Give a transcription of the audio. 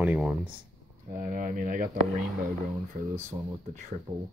Funny ones. I know, I mean, I got the rainbow going for this one with the triple.